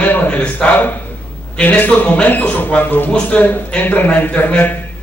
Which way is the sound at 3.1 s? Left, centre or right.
Left.